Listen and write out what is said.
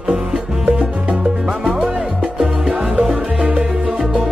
Mamá, ole. Ya no regreso.